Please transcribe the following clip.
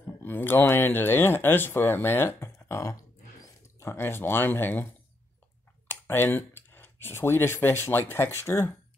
Going into this for a minute. This lime thing. And Swedish fish-like texture.